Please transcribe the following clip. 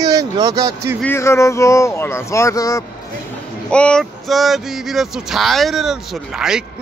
Glocke aktivieren und so und das Weitere. Und die Videos zu teilen und zu liken.